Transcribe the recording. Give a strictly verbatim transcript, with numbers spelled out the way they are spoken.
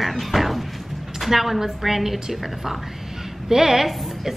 So that one was brand new too for the fall. This is